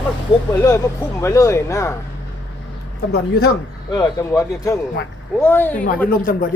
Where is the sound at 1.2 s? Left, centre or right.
Centre.